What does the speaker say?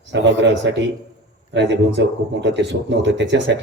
सभागृहासाठी राजाभाऊंचं खूप मोठं ते स्वप्न होतं, त्याच्यासाठी.